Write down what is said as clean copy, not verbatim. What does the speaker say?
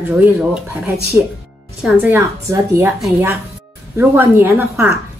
揉一揉，排排气，像这样折叠按压。如果粘的话，